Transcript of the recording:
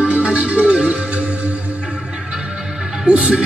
하시고 웃으며.